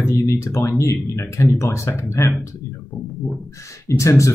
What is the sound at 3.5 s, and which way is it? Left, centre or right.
Speech, left.